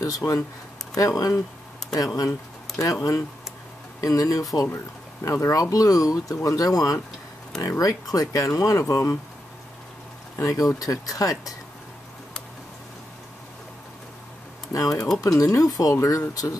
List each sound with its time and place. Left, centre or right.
0.0 s speech: left
2.8 s speech: left
5.2 s speech: left
10.4 s speech: left
14.7 s speech: left
16.0 s speech: left